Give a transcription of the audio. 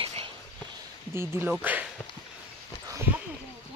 दीदी लोग।